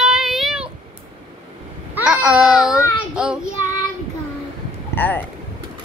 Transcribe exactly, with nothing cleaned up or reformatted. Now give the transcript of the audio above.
Uh-oh. Oh. Uh.